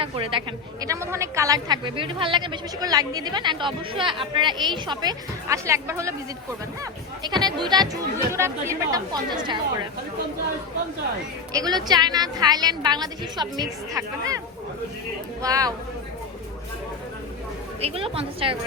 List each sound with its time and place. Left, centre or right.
0.0 s a woman's voice: centre
7.2 s a woman's voice: centre
11.5 s a woman's voice: centre
17.7 s a woman's voice: centre